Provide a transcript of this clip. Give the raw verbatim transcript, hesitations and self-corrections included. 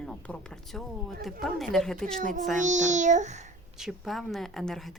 Пропрацьовувати певний енергетичний центр чи певне енергетичне.